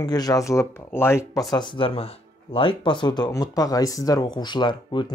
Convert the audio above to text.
Жазылып, лайк басасыздар ма? Лайк басуды ұмытпағайсыздар, оқушылар.